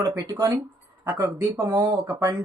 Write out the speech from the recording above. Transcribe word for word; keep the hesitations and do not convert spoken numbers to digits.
కూడా పెట్టుకొని అక్కడ ఒక దీపము, ఒక పండు.